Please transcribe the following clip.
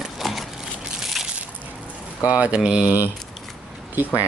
ก็จะมี ที่แขวน